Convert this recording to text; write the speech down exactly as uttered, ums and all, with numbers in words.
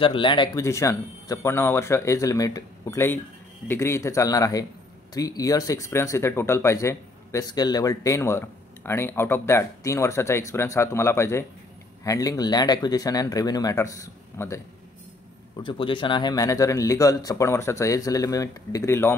जर land acquisition, छप्पन्न वर्ष एज लिमिट, कुठल्याही डिग्री इथे चालणार आहे. Three years experience इथे टोटल पाहिजे पे स्केल लेवल टेनवर आणि out of that तीन वर्षाचा एक्सपिरियन्स हा तुम्हाला पाहिजे handling land acquisition and revenue मॅटर्समध्ये. पुढची पोझिशन आहे manager in legal, छप्पन वर्षाचं age limit, degree law.